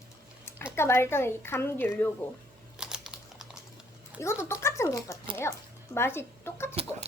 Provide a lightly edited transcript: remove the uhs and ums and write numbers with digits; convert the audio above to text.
아까 말했던 이 감귤 요거. 이것도 똑같은 것 같아요. 맛이 똑같을 것 같아요.